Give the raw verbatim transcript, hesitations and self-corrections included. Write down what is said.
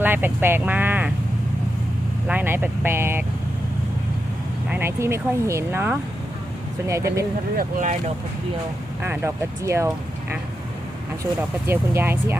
ลายแปลกๆมา ลายไหนแปลกๆ ลายไหนที่ไม่ค่อยเห็นเนาะ ส่วนใหญ่จะเป็น เขาเรียกลายดอกกระเจียว อ่า ดอกกระเจียว อ่ะอ่ะโชว์ดอกกระเจียวคุณยายสิ